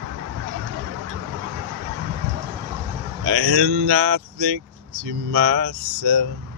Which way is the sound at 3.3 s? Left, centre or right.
Right.